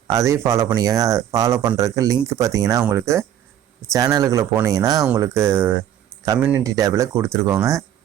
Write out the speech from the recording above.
அதையும் ஃபாலோ பண்ணிக்கோங்க. ஃபாலோ பண்ணுறதுக்கு லிங்க் பார்த்தீங்கன்னா உங்களுக்கு சேனலுக்குள்ளே போனீங்கன்னா உங்களுக்கு கம்யூனிட்டி டேப்பில் கொடுத்துருக்கோங்க.